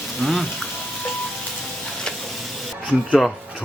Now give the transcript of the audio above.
진짜.